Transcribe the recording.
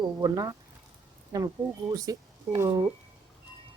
ஒவ்வொன்றா நம்ம பூ ஊசி பூ.